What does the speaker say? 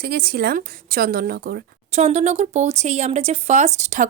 গেছিলাম চন্দননগর। চন্দননগর পৌঁছেই আমরা যে ফার্স্ট ঠাকুর